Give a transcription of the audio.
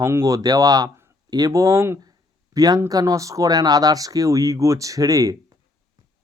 সঙ্গ দেওয়া এবং প্রিয়াঙ্কা নস্কর অ্যান্ড আদার্সকেও ইগো ছেড়ে।